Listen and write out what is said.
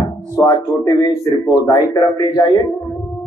श्वास छोड़ते हुए सिर को दाईं तरफ ले जाइए।